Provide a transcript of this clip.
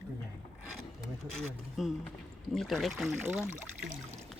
ตัวใหญ่แต่ไม่ค่อยอ้วน อืม นี่ตัวเล็กแต่มันอ้วน